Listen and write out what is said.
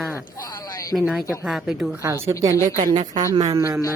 แม่น้อยจะพาไปดูข่าวเชฟยันด้วยกันนะคะ มามามา